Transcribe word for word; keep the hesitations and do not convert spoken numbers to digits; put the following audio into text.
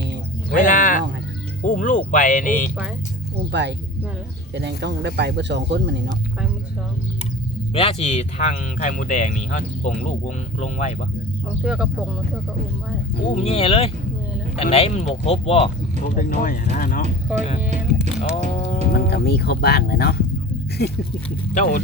เวลา น้องให้ อุ้มลูกไปนี่ ไป อุ้มไป นั่นแหละ แสดงต้องได้ไปเพื่อสองคนมันนี่เนาะ ไปหมดสอง เวลาสิทางไข่หมูแดงนี่เขาปงลูกลงลงไว้บ่ บางเทื่อกระปงบางเทื่อก็อุ้มไว้ อุ้มแย่เลย นี่นะ จังไดมันบ่ครบบ่ ครบเล็กน้อยอะนะเนาะ คอยแย่ อ๋อ มันก็มีครบบ้างเลยเนาะ เจ้า